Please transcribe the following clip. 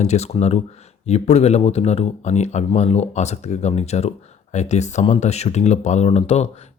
చేసుకున్నారు, ఎప్పుడు వెళ్ళబోతున్నారు అని అభిమానులు ఆసక్తిగా గమనించారు. అయితే సమంత షూటింగ్లో పాల్గొనడంతో